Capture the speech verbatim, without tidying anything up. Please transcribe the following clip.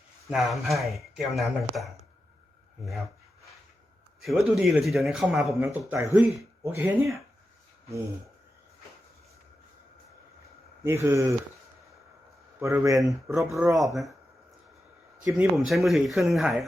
น้ำให้แก้วน้ำต่างๆนี่ครับ ถือว่าดูดีเลยทีเดียวเนี่ยเข้ามาผมยังตกใจเฮ้ยโอเคเนี่ย นี่ นี่คือ บริเวณรอบๆนะ คลิปนี้ผมใช้มือถืออีกเครื่องนึงถ่าย